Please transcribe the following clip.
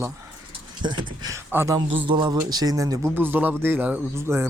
Adam buzdolabı şeyinden diyor. Bu buzdolabı değil.